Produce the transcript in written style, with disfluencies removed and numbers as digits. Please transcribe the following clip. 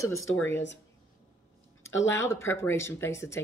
So the story is, allow the preparation phase to take